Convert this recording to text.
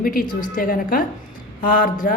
ఏమిటి చూస్తే గనక ఆర్ద్ర.